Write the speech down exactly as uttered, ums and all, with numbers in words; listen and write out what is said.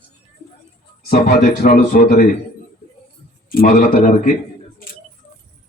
సభాధ్యక్షురాలు సోదరి మధులత గారికి.